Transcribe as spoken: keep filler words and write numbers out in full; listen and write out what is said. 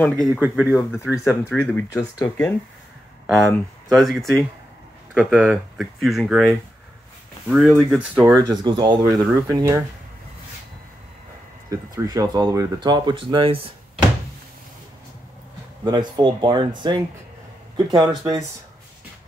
Wanted to get you a quick video of the three seven three that we just took in. Um, so as you can see, it's got the, the Fusion Gray, really good storage as it goes all the way to the roof in here. Got the three shelves all the way to the top, which is nice. The nice full barn sink, good counter space.